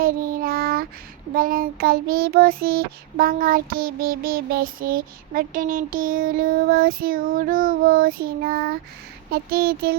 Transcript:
బలం కలిపి పోసి బంగారుకి బీబీ బేసి మెట్టు నుండి పోసి ఊరు పోసిన నెత్తి.